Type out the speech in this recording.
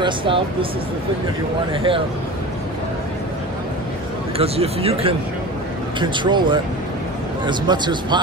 Stressed out, this is the thing that you want to have. Because if you can control it as much as possible.